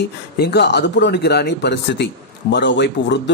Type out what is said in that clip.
ఇంకా అదుపులోనికి రాని పరిస్థితి. మరోవైపు వృద్ధులు.